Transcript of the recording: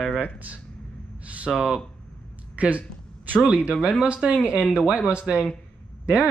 Direct. So, because truly, the red Mustang and the white Mustang, they're